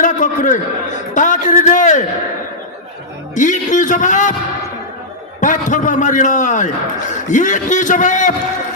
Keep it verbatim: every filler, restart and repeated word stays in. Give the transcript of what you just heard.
Kokre takiri de ইটনি জবাব পাথর বা মারিনাই, ইটনি জবাব।